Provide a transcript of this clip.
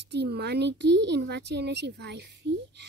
Die mannetjie en wat sê een is die wyfie?